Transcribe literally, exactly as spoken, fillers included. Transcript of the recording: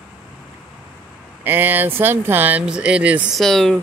And sometimes it is so